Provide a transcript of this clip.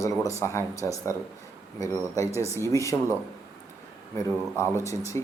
ప్రజలు కూడా సహాయం చేస్తారు. మీరు దయచేసి ఈ విషయంలో మీరు ఆలోచించి.